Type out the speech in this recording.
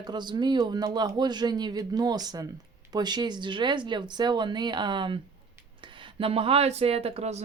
Розумію, в налагодженні відносин. По шість жезлів, це вони намагаються, я так розумію.